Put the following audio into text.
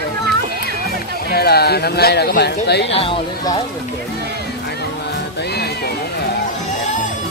Đây là năm nay là các bạn tí nè. Hai con tí hai chuột rất là đẹp.